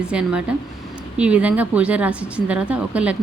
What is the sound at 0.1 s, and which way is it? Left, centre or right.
Speech, centre.